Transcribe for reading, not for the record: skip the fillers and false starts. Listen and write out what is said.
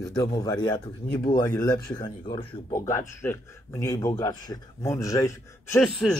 W domu wariatów nie było ani lepszych, ani gorszych, bogatszych, mniej bogatszych, mądrzejszych. Wszyscy.